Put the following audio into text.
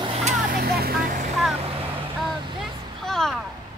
How to get on top of this car.